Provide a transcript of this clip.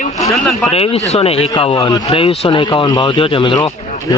2351, 2351 ભાવ થયો છે મિત્રો.